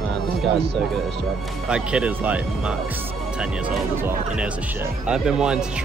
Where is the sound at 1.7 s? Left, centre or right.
Centre.